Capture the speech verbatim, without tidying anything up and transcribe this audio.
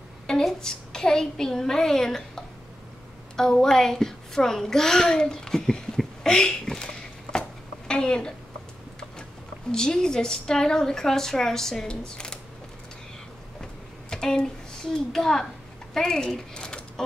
And it's keeping man away from God. And Jesus died on the cross for our sins. And he got buried.